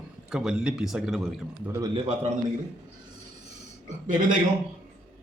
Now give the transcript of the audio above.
ഒക്കെ വലിയ പീസാക്കി തന്നെ വേവിക്കണം. ഇതുപോലെ വലിയ പാത്രമാണെന്നുണ്ടെങ്കിൽ ബേബി എന്തായിരിക്കണം?